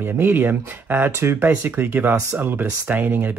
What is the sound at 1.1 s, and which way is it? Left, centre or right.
Speech, right.